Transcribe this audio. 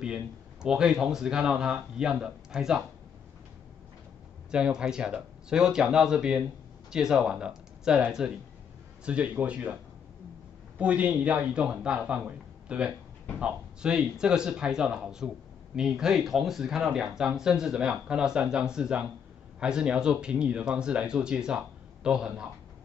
边，我可以同时看到它一样的拍照，这样又拍起来了。所以我讲到这边介绍完了，再来这里，是不是就移过去了？不一定一定要移动很大的范围，对不对？好，所以这个是拍照的好处，你可以同时看到两张，甚至怎么样，看到三张、四张，还是你要做平移的方式来做介绍，都很好。